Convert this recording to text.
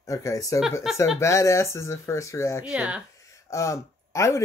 Okay, so badass is the first reaction. Yeah. I would